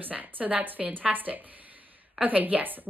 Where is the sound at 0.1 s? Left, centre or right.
Right.